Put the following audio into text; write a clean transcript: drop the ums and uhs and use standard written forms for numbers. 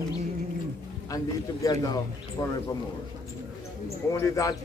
And be together forevermore. Only that.